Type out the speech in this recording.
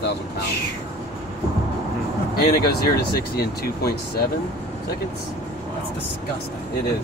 Thousand pounds. And it goes 0 to 60 in 2.7 seconds. Wow. That's disgusting. It is.